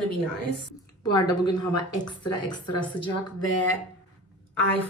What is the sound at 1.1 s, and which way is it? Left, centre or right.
Speech, centre.